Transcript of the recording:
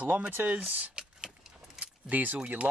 Kilometers. There's all your